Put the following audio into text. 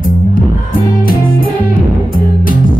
(no speech)